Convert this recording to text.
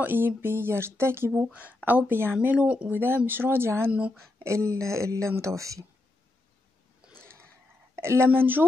بيرتكبه أو بيعمله وده مش راضي عنه المتوفي. لما نشوف.